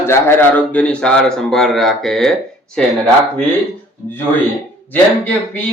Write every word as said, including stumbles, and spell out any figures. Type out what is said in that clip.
જાહેર આરોગ્યની સાર સંભાળ રાખે છે અને રાખવી જોઈએ. જેમ કે પી.